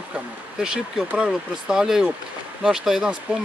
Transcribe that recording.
Te šipke u pravilu predstavljaju naš taj jedan spomen.